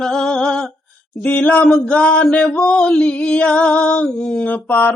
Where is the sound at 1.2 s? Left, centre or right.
Left.